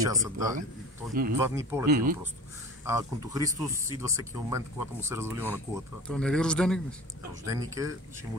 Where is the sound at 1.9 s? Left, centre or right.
Right.